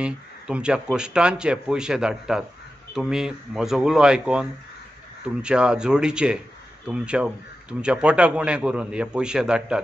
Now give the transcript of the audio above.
तुमच्या कश्टांचे पयशे धाडटात. तुमी म्हजो उलो आयकोन तुमच्या जोडीचे, तुमच्या पोटाक उणें करून हे पयशे धाडटात.